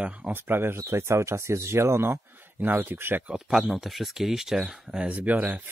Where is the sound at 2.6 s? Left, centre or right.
Right.